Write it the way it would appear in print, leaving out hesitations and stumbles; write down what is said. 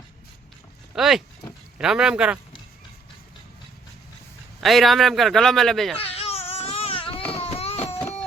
ઓય, રામ રામ કરો. અય, રામ રામ કરો. ગલો મેલે બે.